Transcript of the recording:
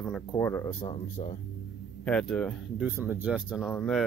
1/4 or something. So had to do some adjusting on that.